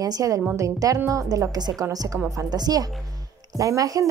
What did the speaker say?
Del mundo interno de lo que se conoce como fantasía. La imagen.